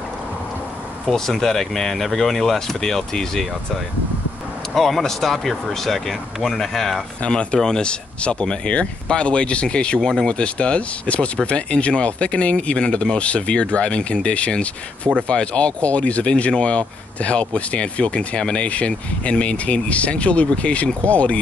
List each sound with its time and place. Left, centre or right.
1.0 s speech: centre
4.7 s speech: centre
7.2 s speech: left
10.0 s speech: centre
10.3 s speech: left